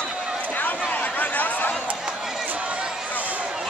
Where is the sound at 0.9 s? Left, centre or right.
Left.